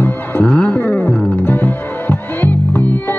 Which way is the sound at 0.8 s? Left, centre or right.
Left.